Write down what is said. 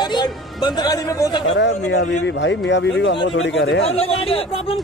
बंद गाड़ी में कौन सा? अरे मियाँ बीवी भाई, मियाँ बीवी को हम थोड़ी कह रहे हैं। प्रॉब्लम।